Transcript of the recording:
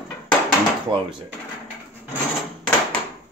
and close it.